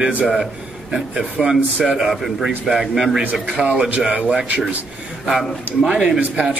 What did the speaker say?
Is a fun setup and brings back memories of college lectures. My name is Patrick.